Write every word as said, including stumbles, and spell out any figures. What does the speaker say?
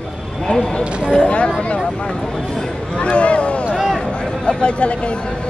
पैसा लेके।